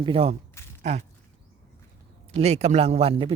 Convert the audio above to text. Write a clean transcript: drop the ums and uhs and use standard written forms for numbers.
พี่น้อง อ่ะ เลขกำลังวันเด้อ